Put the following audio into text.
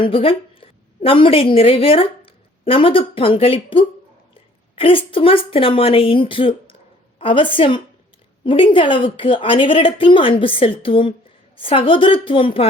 பண்புகள் நம்முடைய நிறைவேற நமது பங்களிப்பு கிறிஸ்துமஸ் தினமான இன்று அவசியம். முடிந்த அளவுக்கு அனைவரிடத்திலும் அன்பு செலுத்துவோம், சகோதரத்துவம்.